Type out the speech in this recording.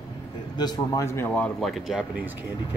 This reminds me a lot of like a Japanese candy